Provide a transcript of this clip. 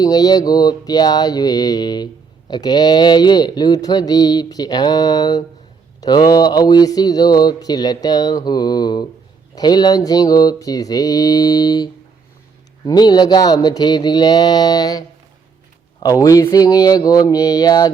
ငရဲကိုပြ၍ အကယ်၍ လူထွက်သည်ဖြစ်အံ့ ထိုအဝီစိသို့ ဖြစ်လတ္တံ့ဟု ထိတ်လန့်ခြင်းကို ဖြစ်စေ၏။ မိလကမထေရ်သည်လည်း အဝီစိငရဲကို မြင်ရ